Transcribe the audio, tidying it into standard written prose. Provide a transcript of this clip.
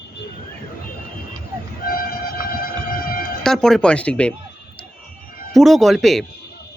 তারপরের পয়েন্টস লিখবে, পুরো গল্পে।